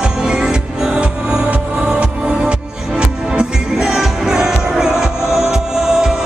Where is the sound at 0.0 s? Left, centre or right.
Centre.